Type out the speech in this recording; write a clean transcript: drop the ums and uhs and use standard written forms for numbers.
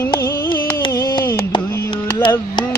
Me? Do you love?